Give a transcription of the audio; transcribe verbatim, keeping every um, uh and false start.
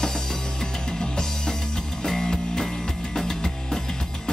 (no speech)